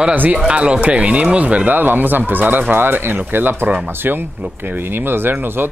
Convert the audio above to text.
Ahora sí, a lo que vinimos, ¿verdad? Vamos a empezar a trabajar en lo que es la programación, lo que vinimos a hacer nosotros.